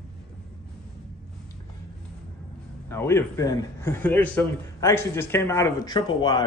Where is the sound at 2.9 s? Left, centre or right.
Centre.